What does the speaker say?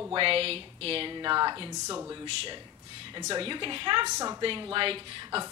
Away in solution. And so you can have something like a